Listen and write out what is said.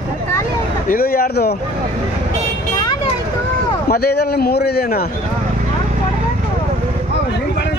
ಇದು ಯಾರ್ದು? ಮತ್ತೆ ಇದರಲ್ಲಿ ಮೂರು ಇದೆನಾ?